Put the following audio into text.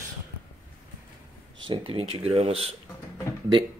120 gramas de